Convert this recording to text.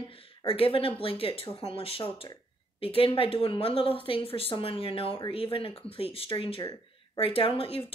or giving a blanket to a homeless shelter. Begin by doing one little thing for someone you know or even a complete stranger. Write down what you've